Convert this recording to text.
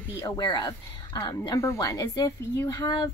Be aware of. Number one is if you have